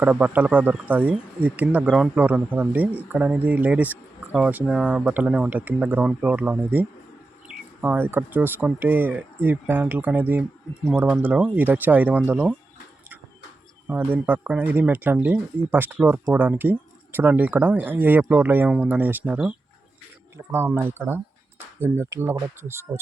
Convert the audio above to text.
ఇక్కడ బట్టలు కూడా దొరుకుతాయి. ఈ కింద గ్రౌండ్ ఫ్లోర్ ఉంది కదండి, ఇక్కడ అనేది లేడీస్ కావాల్సిన బట్టలు అనేవి ఉంటాయి కింద గ్రౌండ్ ఫ్లోర్ లో అనేది. ఇక్కడ చూసుకుంటే ఈ ప్యాంట్లు అనేది 300, ఇది వచ్చి 500. దీని పక్కన ఇది మెట్లండి. ఈ ఫస్ట్ ఫ్లోర్ పోవడానికి చూడండి ఇక్కడ ఏ ఏ ఫ్లోర్ లో ఏమేమి ఉందని వేసినారు. ఇక్కడ ఉన్నాయి. ఇక్కడ ఈ మెట్లు కూడా చూసుకోవచ్చు.